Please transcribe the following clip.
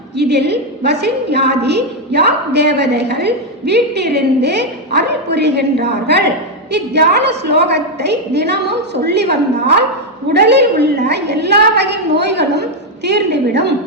இதில் வசின்யாதி யாக் தேவதைகள் வீட்டிலிருந்து அருள் புரிகின்றார்கள். இத்தியான ஸ்லோகத்தை தினமும் சொல்லி வந்தால் உடலில் உள்ள எல்லா வகை நோய்களும் தீர்ந்துவிடும்.